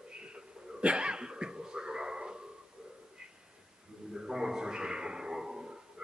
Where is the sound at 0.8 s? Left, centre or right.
Right.